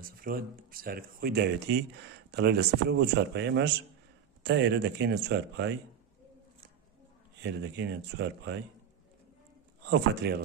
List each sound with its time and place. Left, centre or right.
0.0 s speech: right
7.4 s speech: right
9.8 s speech: right